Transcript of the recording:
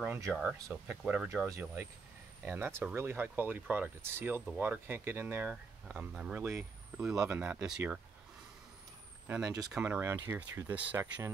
Own jar, so pick whatever jars you like. And that's a really high quality product. It's sealed, the water can't get in there. I'm really, really loving that this year. And then just coming around here through this section.